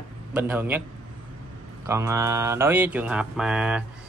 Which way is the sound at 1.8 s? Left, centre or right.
Centre.